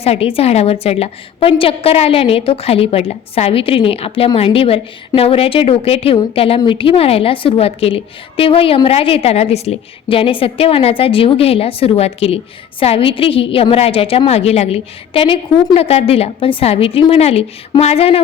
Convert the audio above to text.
साठी झाडावर चढला, पण चक्कर आल्याने तो खाली पडला. सावित्रीने आपल्या मांडीवर नवऱ्याचे डोके ठेवून त्याला मिठी मारायला सुरुवात केली. तेव्हा यमराज येताना दिसले, ज्याने सत्यवानाचा जीव घ्यायला सुरुवात केली. सावित्री ही यमराजाच्या मागे लागली. त्याने खूप नकार दिला, पण सावित्री म्हणाली, माझा.